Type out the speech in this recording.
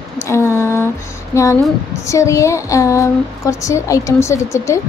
ഞാനും ചെറിയ കുറച്ച് ഐറ്റംസ് എടുത്തിട്ട്.